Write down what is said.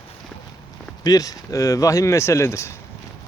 Bir vahim meseledir.